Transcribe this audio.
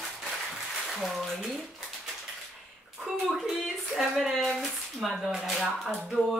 Poi cookies M&M's, madonna raga, adoro.